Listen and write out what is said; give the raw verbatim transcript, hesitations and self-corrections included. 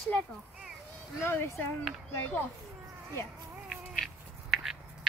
Leather. No, it's um like cloth. Yeah.